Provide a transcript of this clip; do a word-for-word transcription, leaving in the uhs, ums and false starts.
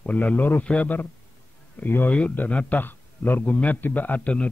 Wala loru feebar, yooyu dana tax lor gu metti ba àttana.